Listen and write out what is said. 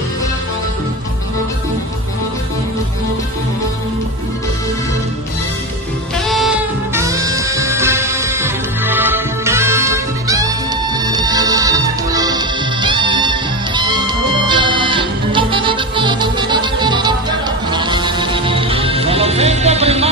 Solo cinco.